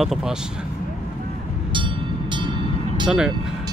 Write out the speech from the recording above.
Another bus. Tunnel.